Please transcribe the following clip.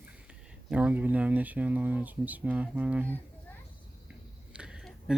Euzubillahimineşşeytanirracim. Bismillahirrahmanirrahim.